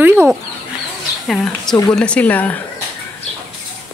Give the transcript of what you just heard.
Tuyo. Yeah, sugod na sila.